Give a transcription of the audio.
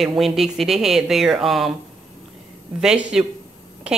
Winn-Dixie. They had their vegetable.